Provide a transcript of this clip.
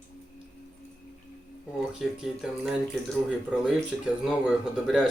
Ох, який темненький другий проливчик. Я знову його добряче.